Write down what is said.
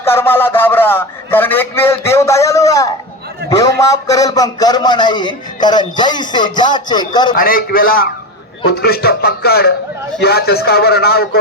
कर्माला घाबरा, कारण एक वेळ देव दयालू आहे, देव माफ करेल पण कर्म नाही, कारण जैसे ज्याचे कर्म. अनेक वेळा उत्कृष्ट पकड या चषकावर नाव.